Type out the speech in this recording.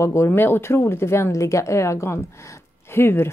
Med otroligt vänliga ögon. Hur